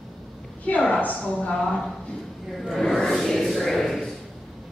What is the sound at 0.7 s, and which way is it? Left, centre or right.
Speech, left.